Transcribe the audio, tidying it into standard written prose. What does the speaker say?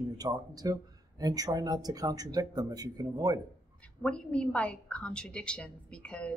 You're talking to, and try not to contradict them if you can avoid it. What do you mean by contradictions? Because